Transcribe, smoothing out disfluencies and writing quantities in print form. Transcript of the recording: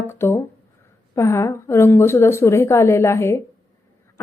लागतो. पहा, रंगसुद्धा सुरेख आलेला आहे.